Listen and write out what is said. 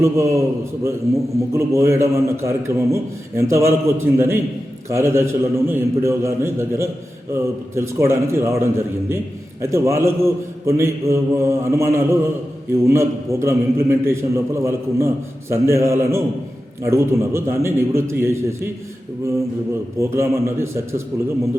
ముగ్గులు పోయడం అన్న కార్యక్రమము ఎంతవరకు వచ్చిందని కార్యదర్శులను ఎంపీడీఓ గారిని దగ్గర తెలుసుకోవడానికి రావడం జరిగింది. అయితే వాళ్ళకు కొన్ని అనుమానాలు, ఈ ఉన్న ప్రోగ్రామ్ ఇంప్లిమెంటేషన్ లోపల వాళ్ళకు ఉన్న సందేహాలను అడుగుతున్నారు. దాన్ని నివృత్తి చేసేసి ప్రోగ్రామ్ అన్నది సక్సెస్ఫుల్గా ముందుకు.